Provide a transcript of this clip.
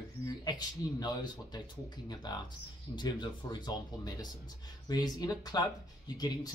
Who actually knows what they're talking about in terms of, for example, medicines. Whereas in a club, you're getting to